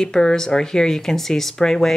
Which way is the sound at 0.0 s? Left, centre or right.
Centre.